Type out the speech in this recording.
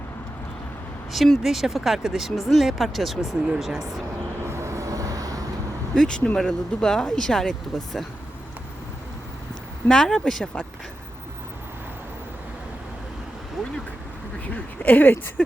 Şimdi de Şafak arkadaşımızın L park çalışmasını göreceğiz. 3 numaralı duba işaret dubası. Merhaba Şafak. Boynu Evet.